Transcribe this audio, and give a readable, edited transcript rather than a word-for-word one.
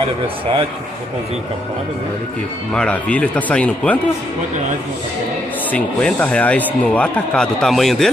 Versátil, botãozinho encapado, né? Olha que maravilha. Está saindo quanto? R$ 50 no atacado. R$ 50 no atacado. O tamanho dele?